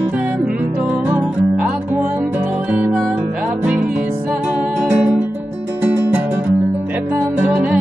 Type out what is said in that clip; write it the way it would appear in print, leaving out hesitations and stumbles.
Atento a cuánto iba a pisar. De tanto en